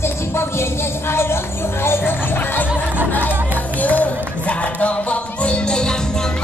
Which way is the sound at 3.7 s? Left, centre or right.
Left.